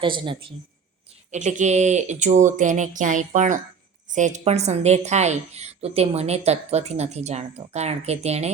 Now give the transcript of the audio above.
જ નથી. એટલે કે જો તેને ક્યાંય પણ સહેજ પણ સંદેહ થાય તો તે મને તત્વથી નથી જાણતો, કારણ કે તેણે.